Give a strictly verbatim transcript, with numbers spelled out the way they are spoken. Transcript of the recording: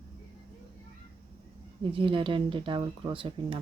இதில் ரெண்டு double crochet பின்ன.